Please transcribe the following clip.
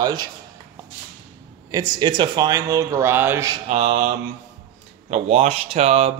It's a fine little garage. A wash tub.